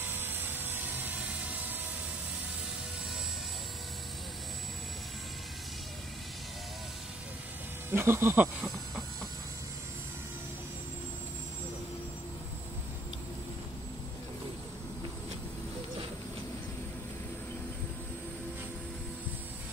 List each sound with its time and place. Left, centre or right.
0.0 s vehicle: right
7.9 s speech: right
8.6 s snake: centre